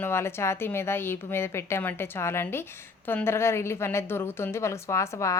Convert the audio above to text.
వాళ్ళ ఛాతీ మీద, ఈపు మీద పెట్టామంటే చాలండి, తొందరగా రిలీఫ్ అనేది దొరుకుతుంది. వాళ్ళకి శ్వాస బాగా.